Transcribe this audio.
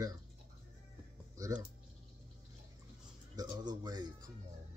Down. Lay down. The other way. Come on,